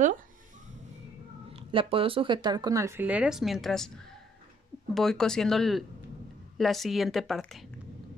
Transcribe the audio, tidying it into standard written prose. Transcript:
La puedo sujetar con alfileres mientras voy cosiendo la siguiente parte.